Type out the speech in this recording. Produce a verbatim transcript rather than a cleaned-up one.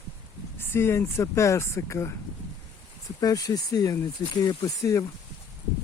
Сіянця персика. Це перший сіянець, який я посіяв.